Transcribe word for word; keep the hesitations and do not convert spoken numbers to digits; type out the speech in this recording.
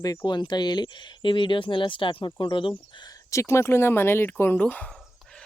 ಬೇಕು ಅಂತ ಹೇಳಿ ಈ ವೀಡಿಯೋಸ್ನೆಲ್ಲ ಸ್ಟಾರ್ಟ್ ಮಾಡ್ಕೊಂಡಿರೋದು. ಚಿಕ್ಕ ಮಕ್ಕಳನ್ನ ಮನೇಲಿ ಇಟ್ಕೊಂಡು.